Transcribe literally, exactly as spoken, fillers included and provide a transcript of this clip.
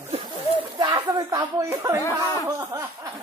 Asa may tapo iya.